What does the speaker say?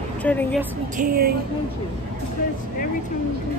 Jordan, yes we can. Because every time we do